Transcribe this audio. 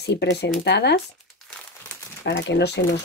Así presentadas, para que no se nos